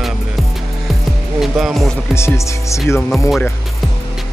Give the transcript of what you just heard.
Бля. Вон там можно присесть с видом на море.